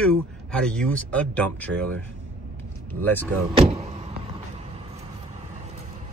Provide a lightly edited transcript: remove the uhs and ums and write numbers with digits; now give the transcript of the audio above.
How to use a dump trailer. Let's go.